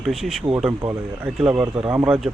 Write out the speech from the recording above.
బ్రిటిష్కు ఓటమి పాలయ్యారు. అఖిల భారత రామరాజ్య.